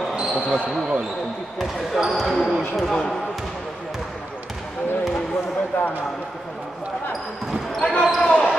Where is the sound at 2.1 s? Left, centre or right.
Centre.